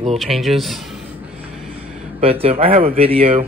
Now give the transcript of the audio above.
Little changes. But I have a video.